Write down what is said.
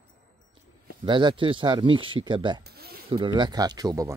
Vezetőszár Miksike be. Tudod, a leghátsóban van.